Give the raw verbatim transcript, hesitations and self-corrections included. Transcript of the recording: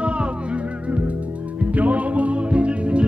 今日も一日。